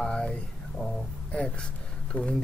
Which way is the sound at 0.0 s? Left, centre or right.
Centre.